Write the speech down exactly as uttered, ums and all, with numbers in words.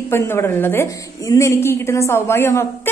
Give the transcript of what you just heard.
ഇപ്പൊ ഇന്നിവിടെ ഉള്ളത്. ഇന്ന് എനിക്ക് കിട്ടുന്ന സൗഭാഗ്യമൊക്കെ.